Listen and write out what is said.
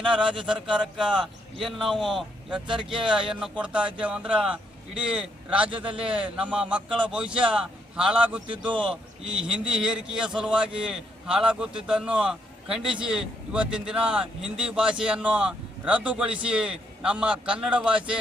ರಾಜ್ಯ ಸರ್ಕಾರಕ್ಕೆ ಏನು ನಾವು ಎಚ್ಚರಿಕೆಯನ್ನು ಕೊಡ್ತಾ ಇದ್ದೇವೆ ಅಂದ್ರೆ, ಇಡೀ ರಾಜ್ಯದಲ್ಲಿ ನಮ್ಮ ಮಕ್ಕಳ ಭವಿಷ್ಯ ಹಾಳಾಗುತ್ತಿದ್ದು, ಈ ಹಿಂದಿ ಹೇರಿಕೆಯ ಸಲುವಾಗಿ ಹಾಳಾಗುತ್ತಿದ್ದನ್ನು ಖಂಡಿಸಿ ಇವತ್ತಿನ ದಿನ ಹಿಂದಿ ಭಾಷೆಯನ್ನು ರದ್ದುಗೊಳಿಸಿ ನಮ್ಮ ಕನ್ನಡ ಭಾಷೆ.